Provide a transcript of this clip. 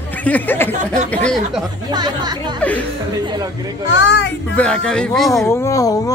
Ay, no. Vea qué difícil. Un ojo, un ojo, un